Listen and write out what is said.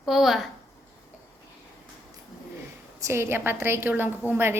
പോവാ. ശരി, അപ്പം അത്രയൊക്കെ ഉള്ളൂ. നമുക്ക് പോകുമ്പോൾ.